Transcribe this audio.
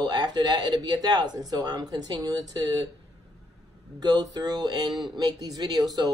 After that, it'll be 1,000. So I'm continuing to go through and make these videos. So